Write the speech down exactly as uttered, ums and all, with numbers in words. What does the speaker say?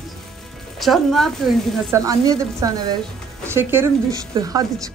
Can, ne yapıyorsun yine sen? Anneye de bir tane ver. Şekerim düştü. Hadi çık.